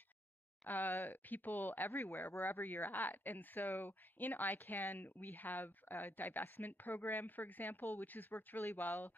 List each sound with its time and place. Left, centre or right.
0.7 s speech: left